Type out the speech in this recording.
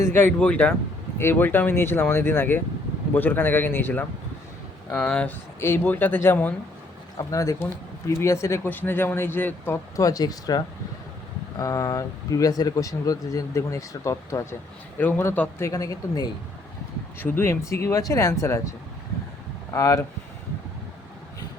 Guide বইটা, এই বইটা আমি নিয়েছিলাম অনেক দিন আগে, বছরখানেক আগে নিয়েছিলাম। এই বইটাতে যেমন আপনারা দেখুন, প্রিভিয়াস ইয়ারের কোশ্চেনে যেমন এই যে তথ্য আছে এক্সট্রা, প্রিভিয়াস ইয়ারের কোশ্চেনগুলোতে যে দেখুন এক্সট্রা তথ্য আছে, এরকম কোনো তথ্য এখানে কিন্তু নেই, শুধু এমসিকিউ আছে আর অ্যান্সার আছে। আর।